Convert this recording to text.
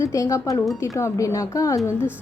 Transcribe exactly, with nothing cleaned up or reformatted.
தேங்காய் பால் ஊற்றிட்டோம் அப்படின்னாக்கா அது வந்து.